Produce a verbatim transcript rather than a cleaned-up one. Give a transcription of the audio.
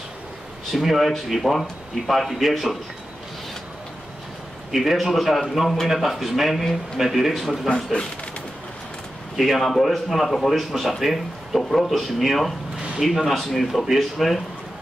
Σημείο έξι λοιπόν, υπάρχει διέξοδος. Η διέξοδος κατά τη γνώμη μου είναι ταυτισμένη με τη ρήξη με τους δανειστές. Και για να μπορέσουμε να προχωρήσουμε σε αυτήν, το πρώτο σημείο είναι να συνειδητοποιήσουμε.